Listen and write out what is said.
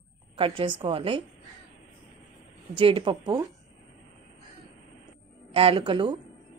Cut చేసుకోవాలి. జీడిపప్పు, యాలకులు.